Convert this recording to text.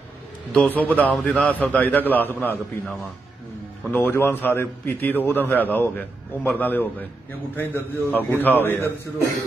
200 بدام دی نا سردائی the glass بنا کے پینا واں۔ اوہ نوجوان سارے پیتی تے اوہدا ہیضہ ہو گیا، اوہ مرن والے ہو گئے۔ یا انگوٹھا ہی درد ہو گیا۔ انگوٹھا ہو گیا۔ درد شروع ہو گیا۔